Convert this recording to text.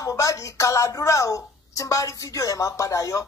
Mohbad, ìkàlàdúrà o. Tí n bá rí fídíò yẹn, máa padà yọ.